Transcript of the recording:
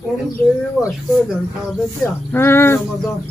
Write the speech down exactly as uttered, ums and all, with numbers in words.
Onun büyüğü var, şöyle kardeş ya. Hı. Ramazan.